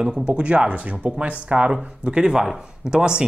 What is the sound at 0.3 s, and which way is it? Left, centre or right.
Speech, right.